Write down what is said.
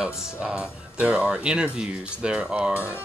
There are interviews, there are